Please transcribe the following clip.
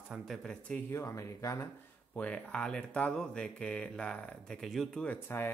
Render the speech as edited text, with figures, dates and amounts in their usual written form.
Bastante prestigio americana, pues ha alertado de que YouTube está